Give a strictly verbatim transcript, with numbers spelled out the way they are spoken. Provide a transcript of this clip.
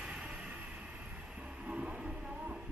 (no speech)